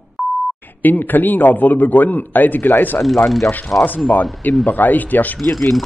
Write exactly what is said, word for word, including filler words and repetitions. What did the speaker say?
In Kaliningrad wurde begonnen, alte Gleisanlagen der Straßenbahn im Bereich der schwierigen